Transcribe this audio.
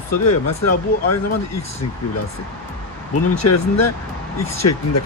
Usta diyor ya, mesela bu aynı zamanda X-ring bir lastik. Bunun içerisinde X şeklinde.